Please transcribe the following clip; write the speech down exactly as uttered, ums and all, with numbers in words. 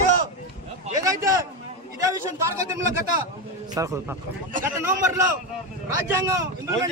ఏదైతే ఇదే విషయం ద్వారకా తిరుమల గత గత నవంబర్ లో రాజ్యాంగం ఇంప్లిమెంట్.